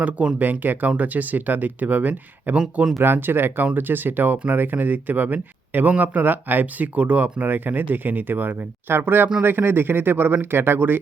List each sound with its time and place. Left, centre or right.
0.0 s speech: right
3.0 s speech: right